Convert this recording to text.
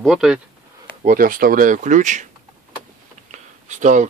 Работает. Вот я вставляю ключ. Стал.